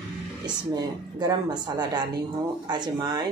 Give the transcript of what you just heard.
इसमें गरम मसाला डाली हूँ, अजवाइन।